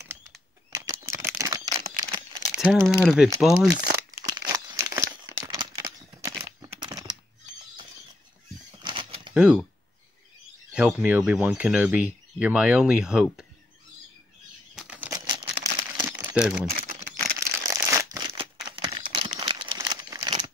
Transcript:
Tear out of it, Buzz! Ooh. Help me, Obi-Wan Kenobi. You're my only hope. Third one.